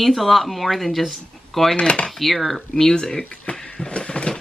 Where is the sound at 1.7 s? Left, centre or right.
Left.